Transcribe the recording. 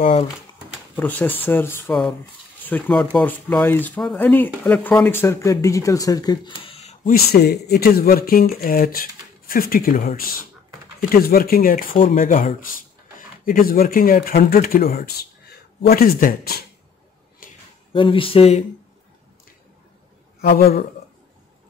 For processors, for switch mode power supplies, for any electronic circuit, digital circuit, we say it is working at 50 kilohertz, it is working at 4 megahertz, it is working at 100 kilohertz. What is that? When we say our